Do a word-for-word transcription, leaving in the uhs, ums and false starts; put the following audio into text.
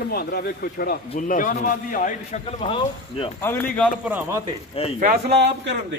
مہاندرا ویکھو چھڑا۔ گلا۔ جانور دی ہائٹ، شکل وہاؤ۔ جی۔ اگلی گل بھراواں تے۔ ایہی گل۔ فیصلہ آپ کرن دے۔